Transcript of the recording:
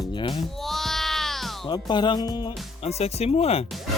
Niya. Wow! Ah, parang ang sexy mo ah.